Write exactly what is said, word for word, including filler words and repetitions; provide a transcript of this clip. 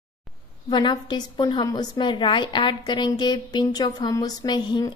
One half teaspoon हम उसमें राई ऐड करेंगे। पिंच ऑफ हम उसमें हींग।